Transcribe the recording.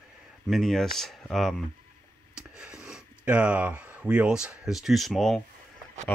Minius wheels. It's too small.